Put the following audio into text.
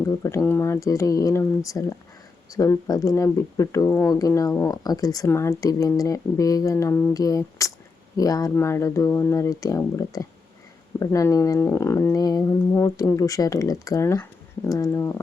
Cutting ಮಾಡ್ತಿದ್ರೆ ಏನೋ ಒಂದು ಸಲ ಸ್ವಲ್ಪ ದಿನ ಬಿಟ್ಬಿಟ್ಟು ಹೋಗಿ ನಾವು ಆ ಕೆಲಸ ಮಾಡ್ತೀವಿ ಅಂದರೆ ಬೇಗ ನಮಗೆ ಯಾರು ಮಾಡೋದು ಅನ್ನೋ ರೀತಿ ಆಗ್ಬಿಡುತ್ತೆ. ಬಟ್ ನನಗೆ ಮೊನ್ನೆ ಒಂದು 3 ತಿಂಗಳು ಹುಷಾರಿಲ್ಲದ ಕಾರಣ ನಾನು.